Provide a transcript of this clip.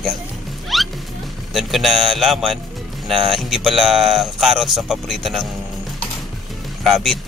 Doon ko nalaman na hindi pala carrots ang paborito ng rabbit.